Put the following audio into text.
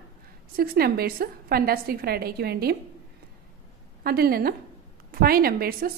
6 numbers fantastic ഫ്രൈഡേക്ക് വേണ്ടിയും അതിൽ നിന്നും 5 നമ്പേഴ്സ്.